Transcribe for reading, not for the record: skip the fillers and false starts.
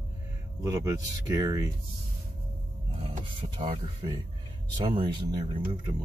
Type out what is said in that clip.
A little bit scary photography. Some reason they removed them.